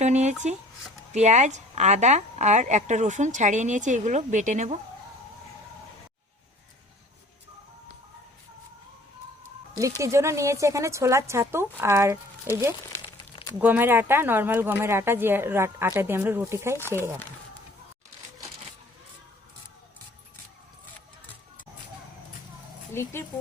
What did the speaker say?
নিয়েছি পেঁয়াজ, আদা আর একটা রসুন ছাড়িয়ে নিয়েছি, এগুলো বেটে নেব। লিট্টির জন্য নিয়েছি এখানে ছোলার ছাতু আর এই যে গমের আটা, নর্মাল গমের আটা, যে আটা দিয়ে আমরা রুটি খাই সেই আটা। লিট্টির।